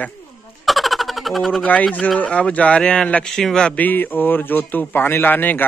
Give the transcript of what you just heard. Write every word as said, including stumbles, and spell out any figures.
और गाइस अब जा रहे हैं लक्ष्मी भाभी और जोतू पानी लाने।